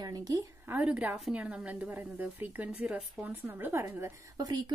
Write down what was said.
ആണെങ്കിൽ ആ ഒരു ഗ്രാഫിനെയാണ് നമ്മൾ എന്ത് പറയുന്നത്? ഫ്രീക്വൻസി റെസ്പോൺസ് നമ്മൾ പറയുന്നത്. അപ്പോൾ